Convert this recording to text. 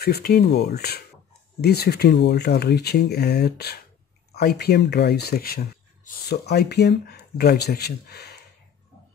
15 volt. These 15 volt are reaching at IPM drive section. So IPM drive section.